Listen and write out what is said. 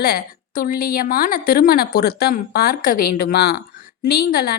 துல்லியமான திருமண பொருத்தம் பார்க்க வேண்டுமா? நீங்கள்?